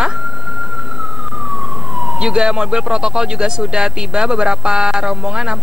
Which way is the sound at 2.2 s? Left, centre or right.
Centre.